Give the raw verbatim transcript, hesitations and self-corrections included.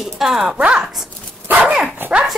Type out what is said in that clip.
Uh, Rox, come here. Rox.